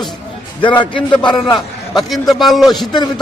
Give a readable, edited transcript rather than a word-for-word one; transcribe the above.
যারা কিনতে পারে না বা কিনতে পারলেও শীতের ভিতরে।